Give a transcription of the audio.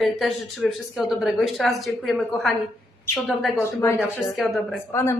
Też życzymy wszystkiego dobrego. Jeszcze raz dziękujemy, kochani. Cudownego tygodnia, wszystkiego dobrego. Z Panem.